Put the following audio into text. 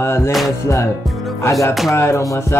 A landslide. I got pride on my side.